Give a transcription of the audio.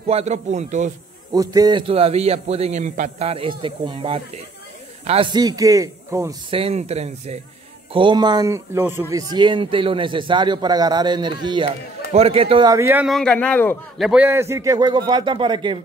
4 puntos, ustedes todavía pueden empatar este combate. Así que concéntrense, coman lo suficiente y lo necesario para agarrar energía, porque todavía no han ganado. Les voy a decir qué juegos faltan para que